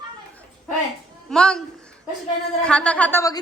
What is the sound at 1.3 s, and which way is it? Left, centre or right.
A woman's voice, centre.